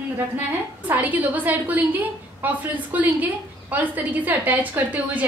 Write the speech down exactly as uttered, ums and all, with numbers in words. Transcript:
रखना है। साड़ी के लोअर साइड को लेंगे और फ्रिल्स को लेंगे और इस तरीके से अटैच करते हुए।